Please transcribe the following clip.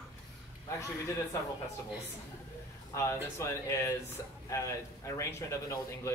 Actually, we did it at several festivals. This one is an arrangement of an Old English.